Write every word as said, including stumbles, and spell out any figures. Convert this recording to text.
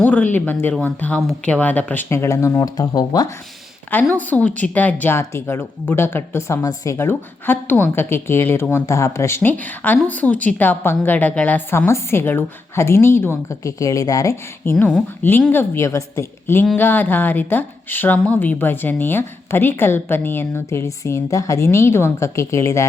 ಮೂರರಲ್ಲಿ ಬಂದಿರುವಂತಹ ಮುಖ್ಯವಾದ ಪ್ರಶ್ನೆಗಳನ್ನು ನೋಡ್ತಾ ಹೋಗುವ. ಅನುಸೂಚಿತ ಜಾತಿಗಳು, ಬುಡಕಟ್ಟು ಸಮಸ್ಯೆಗಳು ಹತ್ತು ಅಂಕಕ್ಕೆ ಕೇಳಿರುವಂತಹ ಪ್ರಶ್ನೆ. ಅನುಸೂಚಿತ ಪಂಗಡಗಳ ಸಮಸ್ಯೆಗಳು ಹದಿನೈದು ಅಂಕಕ್ಕೆ ಕೇಳಿದ್ದಾರೆ. ಇನ್ನು ಲಿಂಗ ವ್ಯವಸ್ಥೆ, ಲಿಂಗಾಧಾರಿತ ಶ್ರಮ ವಿಭಜನೆಯ ಪರಿಕಲ್ಪನೆಯನ್ನು ತಿಳಿಸಿ ಅಂತ ಹದಿನೈದು ಅಂಕಕ್ಕೆ ಕೇಳಿದ್ದಾರೆ.